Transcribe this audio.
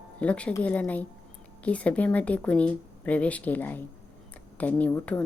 लक्ष गेलं नाही की सभेमध्ये कुणी प्रवेश केला आहे. त्यांनी उठून.